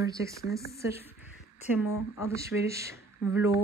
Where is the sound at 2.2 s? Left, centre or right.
Centre.